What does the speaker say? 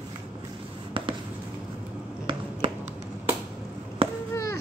Diba?